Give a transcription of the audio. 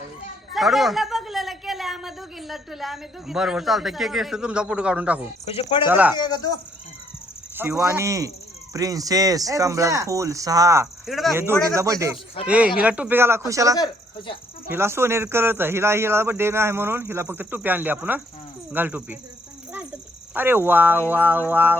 काढू का? सगळ्यांना बघलेलं केलंय, आम्हा दोघींना तुला आम्ही दोघी. बरं बरं चालतंय. केक येतो, तुमचा फोटो काढून टाकू. चला. शिवानी प्रिन्सेस कमळात फूल सहा, हे दोघींचा बर्थडे. ए, हिला टोपी घाला खुशाला. हिला सोनेरी कलरचा, हिला बर्थडे नाही म्हणून हिला फक्त टोपी आणली आपण. हा? घाल टोपी. अरे वा वा वा.